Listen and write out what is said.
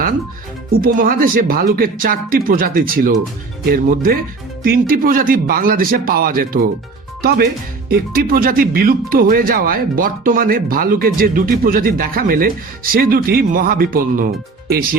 উপমহাদেশে ভালুকের 4টি প্রজাতি ছিল। এর মধ্যে 3টি প্রজাতি বাংলাদেশে পাওয়া যেত। তবে একটি প্রজাতি বিলুপ্ত হয়ে যাওয়ায় বর্তমানে ভালুকের যে দুটি প্রজাতি দেখা মেলে সে দুটি মহাবিপন্ন। এশিয়া।